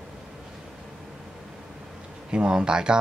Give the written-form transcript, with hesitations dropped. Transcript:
希望大家。